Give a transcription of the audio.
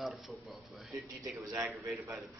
Not a football play. Do you think it was aggravated by the